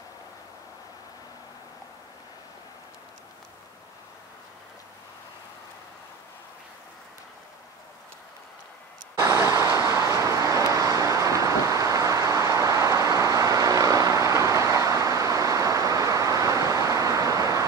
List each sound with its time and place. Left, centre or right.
9.2 s vehicle: right